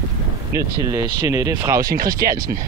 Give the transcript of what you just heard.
Ned til Jeanette Frausing Christiansen.